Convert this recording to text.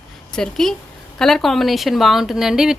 సరికి colour combination బాగుంటుందండి. With.